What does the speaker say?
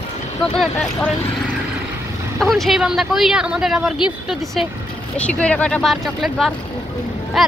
নতুন একটা করেন। তখন সেই বান্দা কইরা আমাদের আবার গিফটও দিছে বেশি কইরা কয়টা বার, চকলেট বার।